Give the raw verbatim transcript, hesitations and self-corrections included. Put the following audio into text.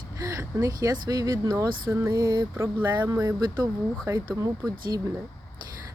У них є свої відносини, проблеми, битовуха і тому подібне.